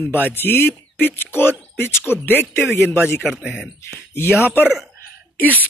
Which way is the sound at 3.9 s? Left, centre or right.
Left.